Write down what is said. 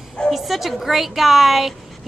He's such a great guy.